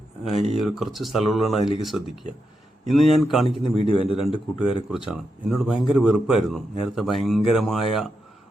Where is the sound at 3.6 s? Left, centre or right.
Left.